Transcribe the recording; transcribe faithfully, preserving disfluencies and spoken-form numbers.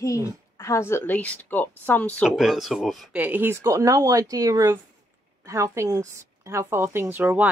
He mm. has at least got some sort A bit, of sort of. bit. He's got no idea of how things, how far things are away.